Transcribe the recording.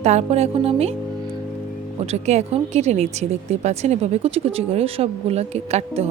তারপর এখন আমি ওটাকে এখন কেটে নিচ্ছি। দেখতেই পাচ্ছেন এভাবে কুচি কুচি করে সবগুলোকে কাটতে হবে।